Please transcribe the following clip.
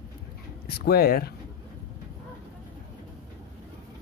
Square.